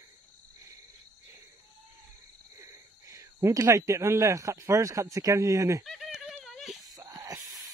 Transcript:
Hung kilhai tet han le, khat first, khat second hi hane.